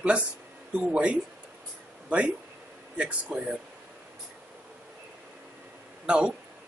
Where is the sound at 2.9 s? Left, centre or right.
Centre.